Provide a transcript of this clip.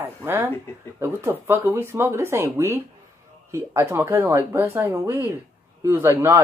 Man. Like, what the fuck are we smoking? This ain't weed. I told my cousin, like, bro, it's not even weed. He was like, nah.